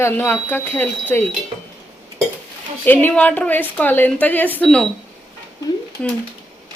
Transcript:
నువ్వు అక్కకి హెల్ప్ చెయ్యి. ఎన్ని వాటర్ వేసుకోవాలి? ఎంత చేస్తున్నావు?